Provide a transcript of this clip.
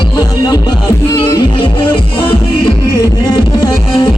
มากับบ้านอย่าลืมไอ้